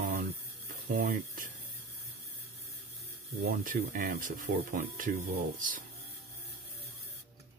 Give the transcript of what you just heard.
On 0.12 amps at 4.2 volts.